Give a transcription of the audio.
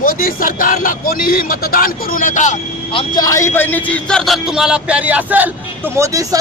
मोदी सरकारला कोणीही मतदान करू नका. आमच्या आई बहिणीची इज्जत जर तुम्हाला प्यारी असेल तर मोदी.